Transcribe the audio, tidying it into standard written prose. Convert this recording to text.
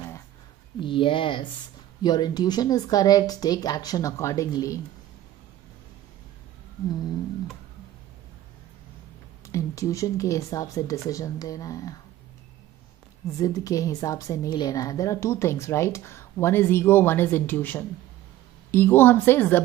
Yes, your intuition is correct, take action accordingly. Intuition के हिसाब से डिसीजन लेना है, जिद के हिसाब से नहीं लेना है। There are two things, right? One is ego, one is intuition. Ego हमसे।